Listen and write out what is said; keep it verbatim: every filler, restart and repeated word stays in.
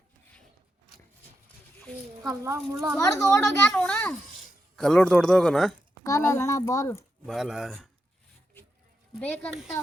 ಕಲ್ಲ ಮುಳ್ಳ. ಹೊಡ್ದು ಓಡೋಗ್ಯಾನ ನೋಣ. ಕಲ್ಲೊಡ್ದು ಹೊಡೆದೋಗೋಣ. ಕಾಲಲ್ಲಣ್ಣ, ಬಾಲ್. ಬಾಲ. ಬೇಕಂತ.